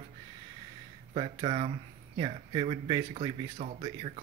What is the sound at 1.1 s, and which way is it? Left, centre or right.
Speech, right.